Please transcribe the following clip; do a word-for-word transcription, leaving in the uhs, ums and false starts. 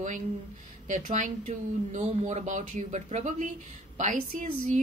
Going, they're trying to know more about you, but probably Pisces,